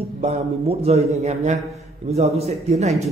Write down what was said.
31 giây nha anh em nhé. Thì bây giờ tôi sẽ tiến hành.